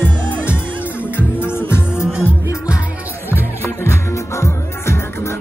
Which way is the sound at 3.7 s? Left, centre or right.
Left.